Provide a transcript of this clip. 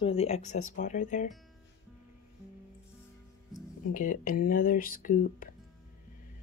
Some of the excess water there. And get another scoop.